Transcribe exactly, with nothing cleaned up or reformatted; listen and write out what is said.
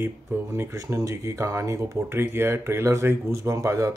उन्नी कृष्णन जी की कहानी को पोर्ट्रे किया है। ट्रेलर से ही गूज बम्प आ जाता।